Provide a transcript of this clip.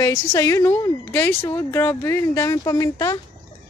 Pesos, ayun oh. Guys, oh, grabe. Ang daming paminta.